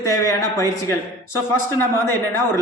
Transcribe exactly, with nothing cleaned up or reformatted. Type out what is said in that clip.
தேவையான பயிற்சிகள். So first நம்ம வந்து என்னன்னா ஒரு